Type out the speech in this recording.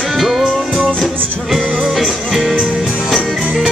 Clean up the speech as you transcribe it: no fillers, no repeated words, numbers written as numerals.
Lord knows it's true.